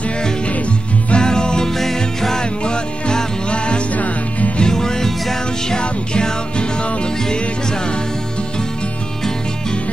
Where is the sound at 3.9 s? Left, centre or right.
Left.